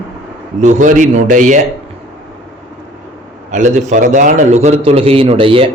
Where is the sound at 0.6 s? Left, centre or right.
Right.